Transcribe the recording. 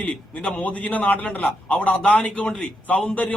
നിന്റെ മോദിജിന്റെ നാട്ടിലുണ്ടല്ലോ, അവിടെ അദാനിക്ക് വേണ്ടി സൗന്ദര്യ.